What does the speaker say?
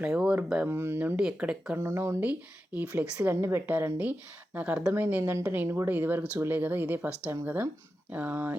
Flyover నుండి ఎక్కడెక్కడ నుండో ఉండి ఈ ఫ్లెక్సీలు అన్నీ పెట్టారండి. నాకు అర్థమైంది ఏంటంటే, నేను కూడా ఇదివరకు చూడలే కదా, ఇదే ఫస్ట్ టైం కదా.